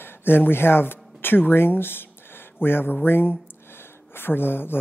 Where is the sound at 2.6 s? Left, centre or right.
Left.